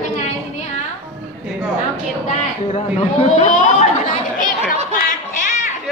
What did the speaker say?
ยังไงทีนี้เอาเก็บได้ โอ้ยเวลาจะเก็บเราปาดแท้